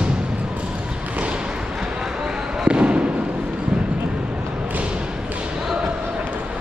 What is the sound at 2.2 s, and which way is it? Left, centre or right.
Fireworks, centre.